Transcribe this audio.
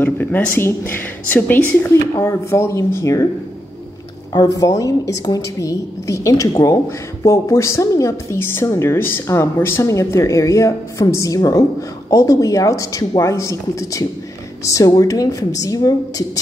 Little bit messy. So basically our volume here, our volume is going to be the integral. Well, we're summing up these cylinders, we're summing up their area from 0 all the way out to y is equal to 2. So we're doing from 0 to